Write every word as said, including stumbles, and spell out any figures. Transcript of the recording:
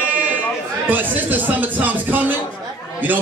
But since the summertime's coming, you know.